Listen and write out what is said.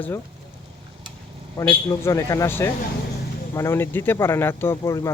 অনেক লোকজন এখানে আসে, মানে উনি দিতে পারে না এত পরিমাণ।